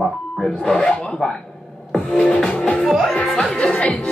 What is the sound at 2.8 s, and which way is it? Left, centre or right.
Music, centre.